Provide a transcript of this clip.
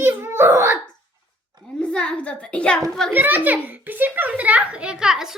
Вот. Я не знаю, хто це. Я не Короче, пишіть в коментарях, яка,